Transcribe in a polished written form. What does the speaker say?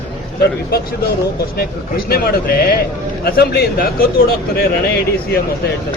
Sir, ವಿಪಕ್ಷದವರು ಪ್ರಶ್ನೆ ಮಾಡಿದ್ರೆ ಅಸೆಂಬ್ಲಿಯಿಂದ ಕದ್ದು ಓಡೋಗ್ತಾರೆ, ರಣ ಇಡೀ ಸಿಎಂ ಅಂತ ಹೇಳ್ತಾರೆ.